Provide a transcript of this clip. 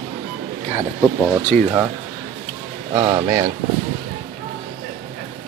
God, a football too, huh? Oh, man.